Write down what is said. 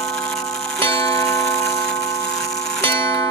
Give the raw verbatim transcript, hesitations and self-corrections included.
(no speech)